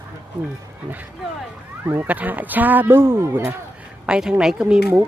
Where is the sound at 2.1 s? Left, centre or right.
Right.